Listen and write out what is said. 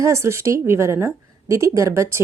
సృష్టి వివరణ దితి గర్భచ్ఛేదనం.